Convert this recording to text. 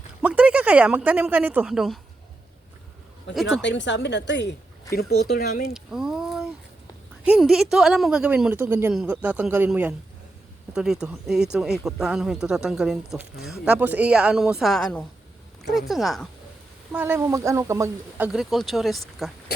Mag-try ka kaya, magtanim ka nito, dong. Ang tinatanim sa amin na to eh. Pinuputol namin. Ay. Hindi ito, alam mo gagawin mo nito, ganyan, tatanggalin mo yan. Ito dito, itong ikot, ano ito, tatanggalin ito. Tapos iaano mo sa ano. Try ka nga. Malay mo mag-ano ka, mag-agriculturist ka.